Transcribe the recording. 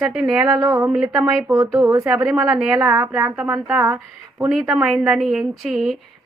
నేలలో మిళితమైపోతూ శబరిమల నేల ప్రాంతమంతా పునీతమైందని ఎంచి.